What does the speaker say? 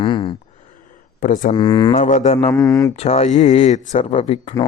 ప్రసన్నవదనం ధ్యాయేత్ సర్వవిఘ్నో.